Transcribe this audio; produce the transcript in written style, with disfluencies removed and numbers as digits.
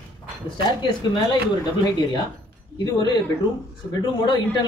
இந்த ஸ்டேர் கேஸ்க்கு மேலே இது ஒரு double height area. இது ஒரு பெட்ரூம். ஸோ பெட்ரூமோட இன்டர்னல்.